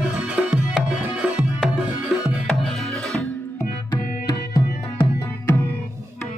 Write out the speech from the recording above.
(no speech)